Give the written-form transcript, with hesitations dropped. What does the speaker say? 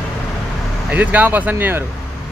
ऐसे गाँव पसंद नहीं है मेरे को।